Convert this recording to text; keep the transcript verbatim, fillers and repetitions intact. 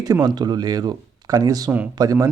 నీతిమంతులు లేరు. కనీసం పది మంది.